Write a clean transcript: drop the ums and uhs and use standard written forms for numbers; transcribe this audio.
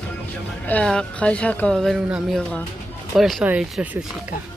Jaisa acaba de ver una amiga, por eso ha dicho su chica.